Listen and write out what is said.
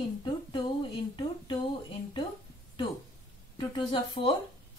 Into 2 into 2 into 2. 2 2s are 4.